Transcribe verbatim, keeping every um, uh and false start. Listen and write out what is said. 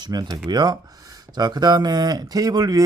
주면 되고요. 자, 그 다음에 테이블 위에.